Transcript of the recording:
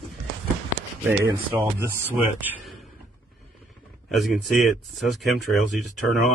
They installed this switch. As you can see, it says chemtrails. You just turn it